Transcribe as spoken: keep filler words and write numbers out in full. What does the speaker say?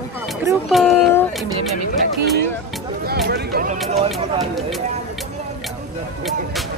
Grupo. Y mírenme a mí por aquí.